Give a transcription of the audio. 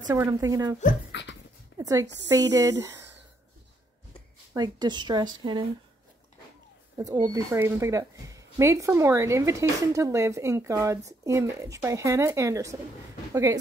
What's the word I'm thinking of? It's like faded, like distressed kind of. It's old before I even pick it up. Made for More, An Invitation to Live in God's Image by Hannah Anderson. Okay.